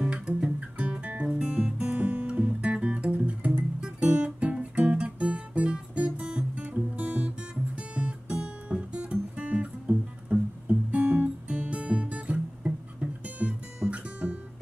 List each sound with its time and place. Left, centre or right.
0.3 s music: right